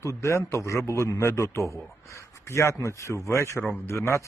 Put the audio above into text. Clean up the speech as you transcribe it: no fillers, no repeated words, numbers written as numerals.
Студенту вже було не до того. В п'ятницю вечором в 12.